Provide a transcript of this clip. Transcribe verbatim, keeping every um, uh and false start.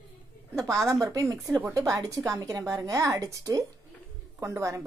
இந்த பாதாம் பருப்பையும் மிக்சியில் போட்டு இப்போ அடித்து காமிக்கிறேன் பாருங்கள். அடிச்சுட்டு கொண்டு வரேன்.